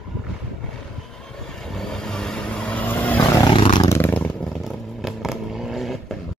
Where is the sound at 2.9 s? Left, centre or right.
Left.